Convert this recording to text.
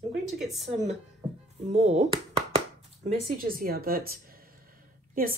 I'm going to get some more messages here, but yeah,